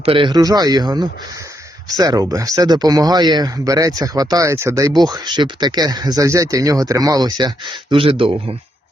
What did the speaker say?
Перегружаю його, ну, все робить, все допомагає, береться, хватається, дай Бог, щоб таке завзяття в нього трималося дуже довго.